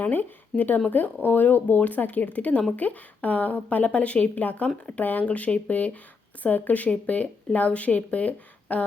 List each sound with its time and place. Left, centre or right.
0.0 s speech: left